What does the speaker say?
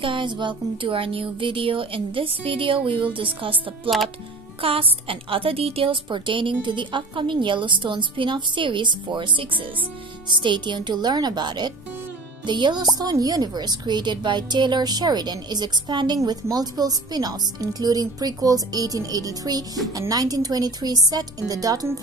Guys, welcome to our new video. In this video, we will discuss the plot, cast, and other details pertaining to the upcoming Yellowstone spin-off series 4 Sixes. Stay tuned to learn about it. The Yellowstone universe, created by Taylor Sheridan, is expanding with multiple spin-offs, including prequels 1883 and 1923 set in the Dutton